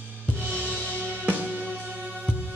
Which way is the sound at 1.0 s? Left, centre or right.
Right.